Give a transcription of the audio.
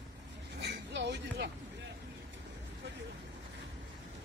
Уйди, да.